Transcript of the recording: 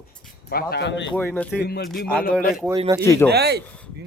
પાછળ કોઈ નથી, આગળ કોઈ નથી જો.